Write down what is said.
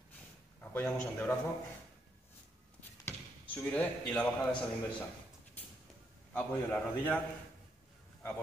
Apoyamos antebrazo, subiré y la bajada es a la inversa. Apoyo la rodilla.